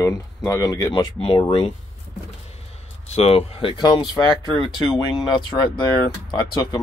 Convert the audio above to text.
Not going to get much more room. So it comes factory with two wing nuts right there. I took them.